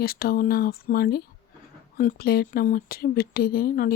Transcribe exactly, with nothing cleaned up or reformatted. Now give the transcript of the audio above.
ಸ್ಟವ್ನ of ಮಾಡಿ ಒಂದು ಪ್ಲೇಟ್ನ ಮುಚ್ಚಿ ಬಿಟ್ಟಿದ್ದೀನಿ ನೋಡಿ.